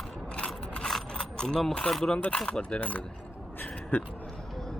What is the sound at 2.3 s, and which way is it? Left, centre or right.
A man's voice, centre.